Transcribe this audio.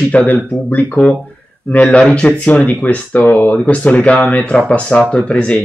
Del pubblico nella ricezione di questo legame tra passato e presente.